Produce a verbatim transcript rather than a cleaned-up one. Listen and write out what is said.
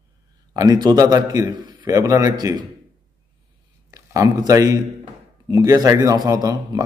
आनी चवदा तारखेर फेब्रुवाराचेर आमकां जाय मुगे सायडीन हांव सांगता.